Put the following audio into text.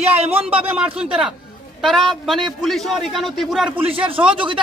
এমন ভাবে মারছুন তারা, তারা মানে পুলিশের এখানে ত্রিপুরার পুলিশের সহযোগিতা।